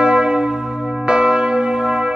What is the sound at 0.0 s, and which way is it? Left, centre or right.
Church bell, right.